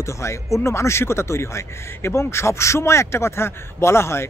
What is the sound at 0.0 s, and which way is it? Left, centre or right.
Speech, left.